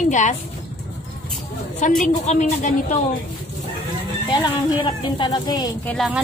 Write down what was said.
Gas, 1 linggo kami na ganito. Kaya lang ang hirap din talaga eh. Kailangan.